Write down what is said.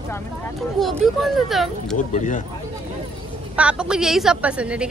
गोभी कौन देता है? बहुत बढ़िया। पापा को यही सब पसंद है, ठीक है।